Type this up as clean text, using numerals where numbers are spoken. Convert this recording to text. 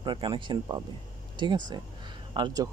আপনার কানেকশন পাবে, ঠিক আছে। আর যখন